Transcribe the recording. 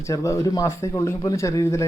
ഒരു മാസത്തേക്കുള്ളെങ്കിൽ പോലും ചെറിയ രീതിയിൽ.